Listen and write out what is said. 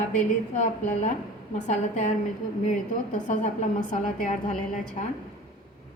दाबेलीचा आपल्याला मसाला तयार मिळतो. तसाच आपला मसाला तयार झालेला छान.